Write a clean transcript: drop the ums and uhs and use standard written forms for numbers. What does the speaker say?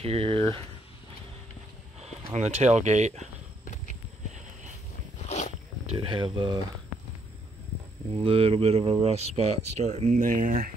Here on the tailgate, did have a little bit of a rust spot starting there.